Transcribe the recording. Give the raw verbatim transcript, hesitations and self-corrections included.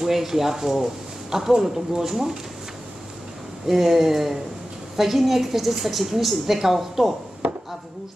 Που έχει από, από όλο τον κόσμο. Ε, θα γίνει η έκθεση, έτσι θα ξεκινήσει δεκαοκτώ Αυγούστου.